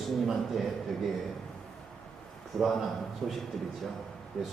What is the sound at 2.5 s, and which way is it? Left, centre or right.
Speech, centre.